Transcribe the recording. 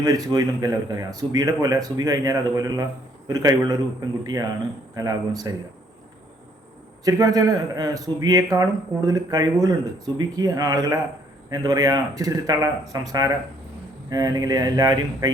മരിച്ചു പോയി നമുക്ക് എല്ലാവർക്കും അറിയാം. സുബിയുടെ പോലെ, സുബി കഴിഞ്ഞാൽ അതുപോലെയുള്ള ഒരു കഴിവുള്ളൊരു പെൺകുട്ടിയാണ് കലാഭവൻ സരിത. ശരിക്കും പറഞ്ഞാൽ സുബിയേക്കാളും കൂടുതൽ കഴിവുകളുണ്ട് സുബിക്ക്. ആളുകളെ എന്താ പറയുക, ചിരിത്തള്ള സംസാരം, അല്ലെങ്കിൽ എല്ലാവരും കൈ.